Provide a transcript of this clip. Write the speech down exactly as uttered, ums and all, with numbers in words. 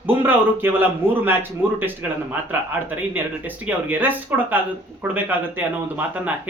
ಬುಮ್ರಾ ಅವರು ಕೇವಲ ಮೂರು ಮ್ಯಾಚ್, ಮೂರು ಟೆಸ್ಟ್ ಗಳನ್ನು ಮಾತ್ರ ಆಡ್ತಾರೆ. ಇನ್ನೆರಡು ಟೆಸ್ಟ್ಗೆ ಅವರಿಗೆ ರೆಸ್ಟ್ ಕೊಡಕ್ಕಾಗ ಕೊಡಬೇಕಾಗುತ್ತೆ ಅನ್ನೋ ಒಂದು ಮಾತನ್ನ.